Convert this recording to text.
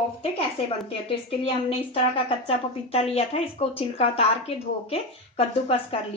कोफ्ते कैसे बनते हैं। तो इसके लिए हमने इस तरह का कच्चा पपीता लिया था, इसको छिलका उतार के धो के कद्दूकस कर लिया।